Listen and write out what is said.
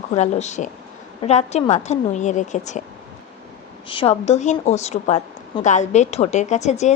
ঘোরালো সে। রাত্রি মাথা নুইয়ে রেখেছে। শব্দহীন অশ্রুপাত। গাল বেয়ে ঠোঁটের কাছে যেয়ে।